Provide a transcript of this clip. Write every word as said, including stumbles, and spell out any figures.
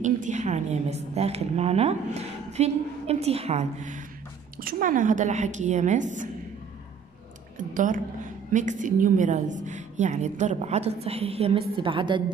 الامتحان يا مس، داخل معنا في الامتحان. شو معنى هذا الحكي يا مس؟ الضرب mix numerals، يعني الضرب عدد صحيح يا مس بعدد.